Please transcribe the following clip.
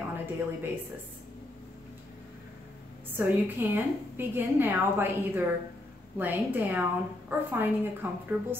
On a daily basis. So you can begin now by either laying down or finding a comfortable